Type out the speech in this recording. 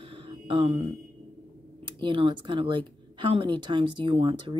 You know, it's kind of like, how many times do you want to